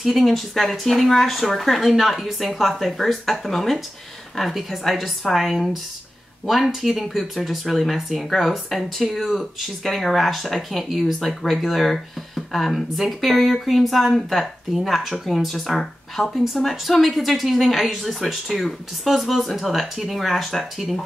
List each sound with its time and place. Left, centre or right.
0.2 s speech: centre